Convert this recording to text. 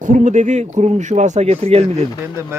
Kur mu dedi, kurulmuşu varsa getir gel mi dedi. Ben de.